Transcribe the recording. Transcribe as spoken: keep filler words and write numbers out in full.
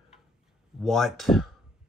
White.